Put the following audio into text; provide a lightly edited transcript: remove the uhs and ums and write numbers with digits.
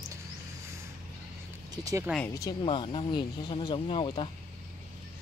Cái chiếc này với chiếc M5000 sao nó giống nhau vậy ta?